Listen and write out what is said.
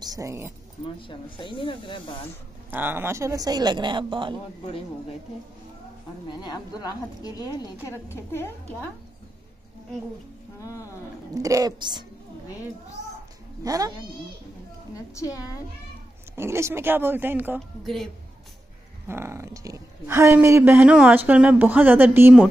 सही है। माशाल्लाह सही नहीं लग रहा है बाल? हाँ माशाल्लाह सही लग रहे हैं अब बाल। बहुत बड़े हो गए थे। और मैंने अब्दुल अहद के लिए लेके रखे थे क्या? अंगूर। हाँ, ग्रेप्स। ग्रेप्स है ना, कितने अच्छे हैं। इंग्लिश में क्या बोलते हैं इनको? ग्रेप। हाँ जी। हाय मेरी बहनों, आजकल मैं बहुत ज़्यादा।